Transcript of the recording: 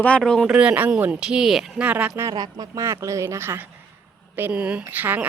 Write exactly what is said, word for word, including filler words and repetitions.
ว่าโรงเรือนองุ่นที่น่ารักน่ารักมาก ๆ เลยนะคะ เป็นค้าง